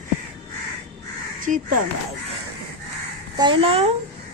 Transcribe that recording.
চিতাবাঘ, তাই না?